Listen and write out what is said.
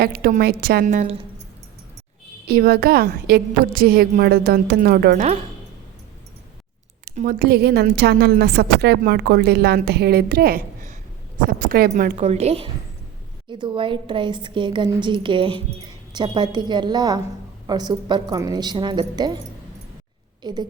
Back to my channel. ಇವಾಗ egg bhurji ಹೇಗೆ ಮಾಡೋದು ಅಂತ ನೋಡೋಣ. ಮೊದಲಿಗೆ ನನ್ನ ಚಾನಲ್ನ ಸಬ್ಸ್ಕ್ರೈಬ್ ಮಾಡಿಕೊಳ್ಳಿಲ್ಲ ಅಂತ ಹೇಳಿದರೆ ಸಬ್ಸ್ಕ್ರೈಬ್ ಮಾಡಿಕೊಳ್ಳಿ. ಇದು ವೈಟ್ ರೈಸ್ಗೆ, ಗಂಜಿಗೆ, ಚಪಾತಿಗೆಲ್ಲ ಸೂಪರ್ ಕಾಂಬಿನೇಷನ್ ಆಗುತ್ತೆ. ಇದಕ್ಕೆ.